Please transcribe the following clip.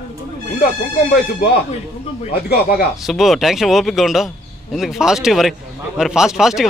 ఉండు, కుంకుమ పోయి సుబ్బు, అదిగో బాగా. సుబ్బు టెన్షన్ ఓపికగా ఉండు, ఎందుకు ఫాస్ట్గా మరి ఫాస్ట్గా.